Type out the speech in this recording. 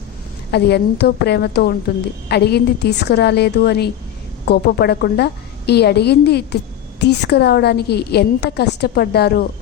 అది ఎంతో ప్రేమతో ఉంటుంది. అడిగింది తీసుకురాలేదు అని కోపపడకుండా ఈ అడిగింది తీసుకురావడానికి ఎంత కష్టపడ్డారో.